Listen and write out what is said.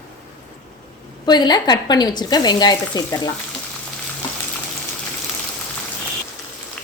இப்போ இதில் கட் பண்ணி வச்சுருக்க வெங்காயத்தை சேர்த்துடலாம்.